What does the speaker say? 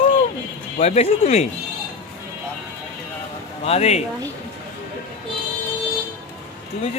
ভয় পেয়েছো তুমি? মারে তুমি।